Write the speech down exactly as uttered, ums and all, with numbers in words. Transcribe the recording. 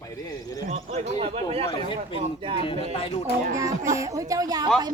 ไปเด้เดี๋ยว เอ้ยของข่อยมันพยา ต้องเฮ็ดเป็นเป็นไตรูด ออกยาไปโอ้ยเจ้ายาไป